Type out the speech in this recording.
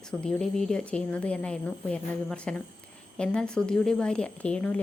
സുധിയുടെ വീഡിയോ ചെയ്യുന്നത് എന്നായിരുന്നു ഉയർന്ന വിമർശനം. എന്നാൽ സുധിയുടെ ഭാര്യ രേണു.